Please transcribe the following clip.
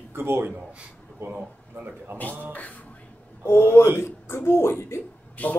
ッグボーイのこのなんだっけ、おーい、ビッグボーイ、え、